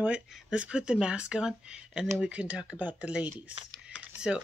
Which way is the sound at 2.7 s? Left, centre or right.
Right.